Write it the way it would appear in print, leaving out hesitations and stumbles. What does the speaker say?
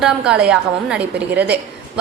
கால யாகமும் நடைபெறுகிறது.